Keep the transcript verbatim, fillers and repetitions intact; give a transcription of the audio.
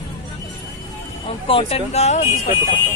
और कॉटन का दुपट्टा।